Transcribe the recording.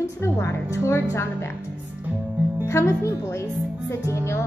Into the water toward John the Baptist. Come with me, boys, said Daniel.